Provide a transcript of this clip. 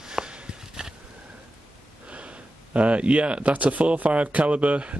Yeah, that's a 4.5 caliber.